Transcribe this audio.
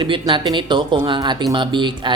Distribute natin ito kung ang ating mga biik.